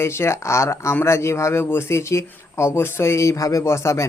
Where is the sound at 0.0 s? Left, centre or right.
Left.